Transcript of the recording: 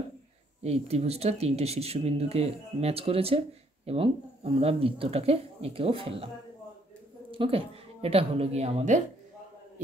এই ত্রিভুজটা তিনটে শীর্ষবিন্দুকে ম্যাচ করেছে এবং আমরা বৃত্তটাকে এঁকেও ফেললাম। ওকে, এটা হলো গিয়ে আমাদের।